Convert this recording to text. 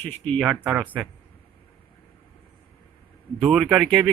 की हर तरफ से दूर करके भी।